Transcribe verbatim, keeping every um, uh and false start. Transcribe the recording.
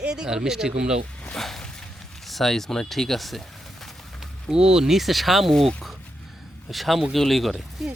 আর মিষ্টি কুমড়াও সাইজ মানে ঠিক আছে। ও নিচে শামুক, শামুক এগুলোই করে।